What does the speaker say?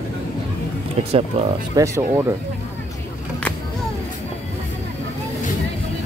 Except special order.